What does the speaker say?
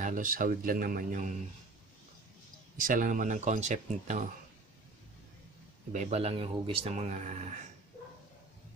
Halos hawig lang naman yung isa lang naman ang concept nito. Iba-iba lang yung hugis ng mga.